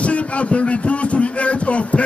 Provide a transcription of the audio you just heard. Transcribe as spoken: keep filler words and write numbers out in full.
Have been reduced to the age of ten.